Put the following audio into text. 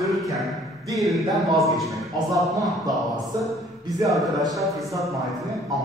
Arttırırken diğerinden vazgeçmek, azaltma davası bize arkadaşlar fesat mahiyetini